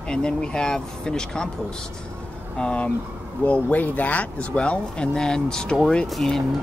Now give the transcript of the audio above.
And then we have finished compost. We'll weigh that as well and then store it in